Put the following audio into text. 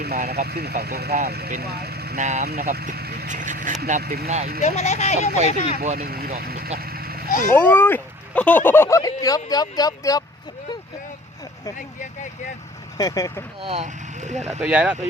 ขึ้นมานะครับ ซึ่งฝั่งตรงข้ามเป็นน้ำนะครับ น้ำเต็มหน้าอี โยนมาเลยค่ะ ทำไฟ โยนมาเลยค่ะ ซะอีกบัวหนึ่งพี่น้อง โอ้ย โอ้ยเกือบเกือบเกือบเกือบ ใกล้เคียงใกล้เคียง ตัวใหญ่ละตัวใหญ่ละตัว